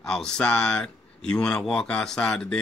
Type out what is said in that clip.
Outside, even when I walk outside, the